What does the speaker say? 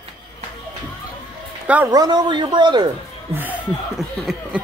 About run over your brother.